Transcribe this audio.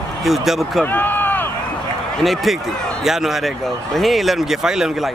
He was double covered. And they picked it. Y'all know how that goes. But he ain't let him get five. He let him get like